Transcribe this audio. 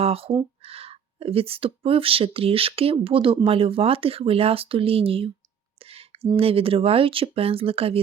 Даху, відступивши трішки, буду малювати хвилясту лінію, не відриваючи пензлика від.